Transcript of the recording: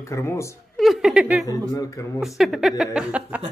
الكرموس، حيدنا الكرموس.